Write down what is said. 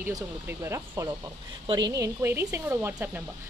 Videos உங்களுக்கு ரெகுலராக follow ஆகும். For any enquiries எங்களோட வாட்ஸ்அப் நம்பர்.